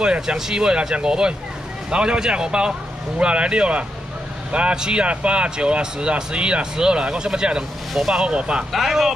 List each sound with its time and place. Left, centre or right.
0.0 s speech: right
4.7 s speech: centre
5.0 s speech: right
8.7 s speech: centre